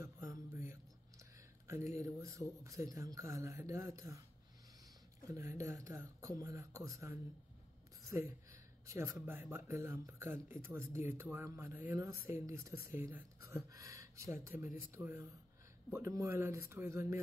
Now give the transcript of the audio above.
Drop and break. And the lady was so upset and call her daughter. And her daughter come and a cuss and say she have to buy back the lamp because it was dear to her mother. You know, saying this to say that. So she had tell me the story. But the moral of the story is when me